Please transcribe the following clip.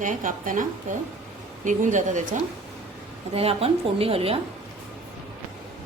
आहे कापताना तर निघून जातं त्याचं. आता ह्याला आपण फोडणी घालूया.